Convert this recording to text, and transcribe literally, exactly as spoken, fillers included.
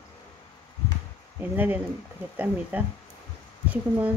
옛날에는 그랬답니다. 지금은.